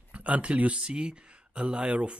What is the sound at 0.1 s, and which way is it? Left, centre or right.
Speech, right.